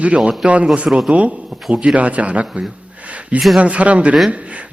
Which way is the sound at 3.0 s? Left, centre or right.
Right.